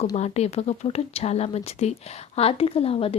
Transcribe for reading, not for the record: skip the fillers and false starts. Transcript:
మాట ఇవ్వకపోవడం చాలా మంచిది. ఆర్థిక లావాదేవీలు.